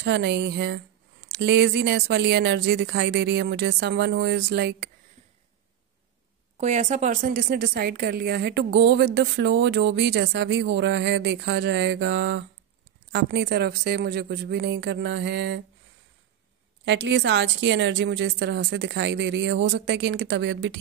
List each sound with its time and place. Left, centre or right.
0.0 s a woman's voice: right
6.6 s a woman's voice: right
16.8 s a woman's voice: right